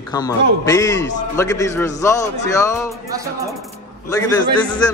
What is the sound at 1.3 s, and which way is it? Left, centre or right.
Speech, centre.